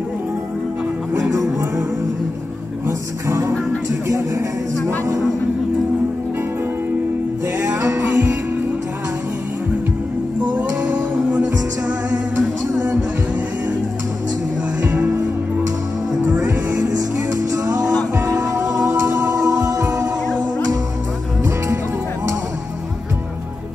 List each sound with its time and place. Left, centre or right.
1.3 s music: right
3.3 s music: right
7.6 s music: right
10.4 s music: centre
14.8 s music: centre
16.4 s music: right